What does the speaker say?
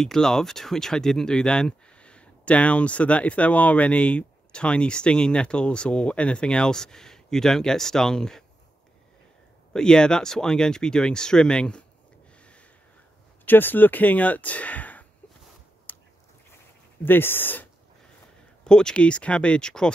Gloved, which I didn't do then, down so that if there are any tiny stinging nettles or anything else, you don't get stung. But yeah, that's what I'm going to be doing, strimming. Just looking at this Portuguese cabbage cross